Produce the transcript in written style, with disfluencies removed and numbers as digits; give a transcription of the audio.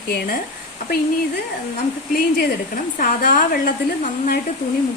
അപ്പോൾ ഇനി ഇത് നമുക്ക് ക്ലീൻ ചെയ്തെടുക്കണം. സാധാ വെള്ളത്തിൽ നന്നായിട്ട് തുണി.